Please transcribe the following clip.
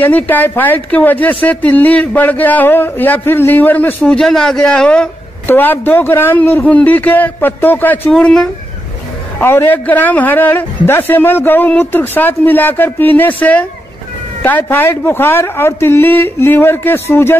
यानी टाइफाइड की वजह से तिल्ली बढ़ गया हो या फिर लीवर में सूजन आ गया हो, तो आप 2 ग्राम निर्गुंडी के पत्तों का चूर्ण और 1 ग्राम हरड़ 10 ml गौमूत्र के साथ मिलाकर पीने से टाइफाइड बुखार और तिल्ली लीवर के सूजन।